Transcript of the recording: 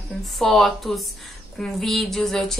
Com fotos, com vídeos, eu